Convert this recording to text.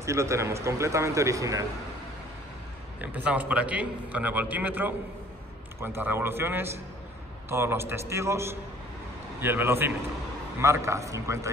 Aquí lo tenemos, completamente original. Empezamos por aquí, con el voltímetro, cuenta revoluciones, todos los testigos y el velocímetro. Marca 50.